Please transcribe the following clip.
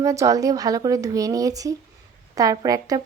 এবার জল দিয়ে ভালো করে ধুয়ে নিয়েছি। তারপর একটা